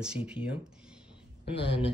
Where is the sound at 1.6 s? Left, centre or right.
Centre.